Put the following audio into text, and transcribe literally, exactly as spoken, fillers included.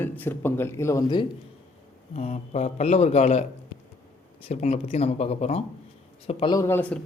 சிற்பங்கள். இதில் வந்து ப பல்லவர் கால சிற்பங்களை பற்றி நம்ம பார்க்க போகிறோம். ஸோ பல்லவர் கால சிற்ப.